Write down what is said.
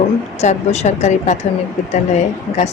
চাঁদপুর সরকারি প্রাথমিক বিদ্যালয়ে গাছ।